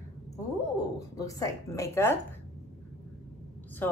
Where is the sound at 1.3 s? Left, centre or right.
Centre.